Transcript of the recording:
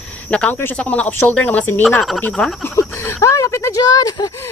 Na-conquer siya sa akong mga off-shoulder nga mga sinina, o di ba? Ay, hapit na jud.